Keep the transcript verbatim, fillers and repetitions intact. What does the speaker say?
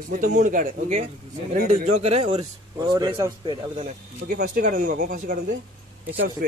மொத்தம் மூணு card. Okay, ரெண்டு ஜோக்கரு, ஒரு ஒரு ace of spade, அப்படிதானே? Okay, first card வந்து பார்ப்போம். ஃபர்ஸ்ட் கார்டு வந்து ace of spade.